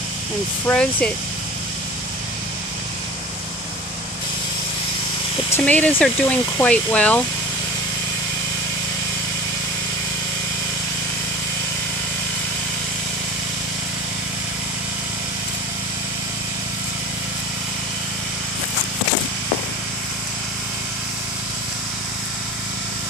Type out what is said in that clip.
And froze it. The tomatoes are doing quite well.